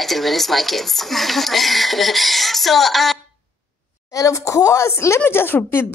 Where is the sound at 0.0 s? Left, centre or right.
Centre.